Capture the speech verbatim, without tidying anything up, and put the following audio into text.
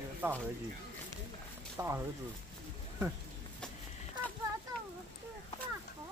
大盒子，大盒子。爸爸，带我去画。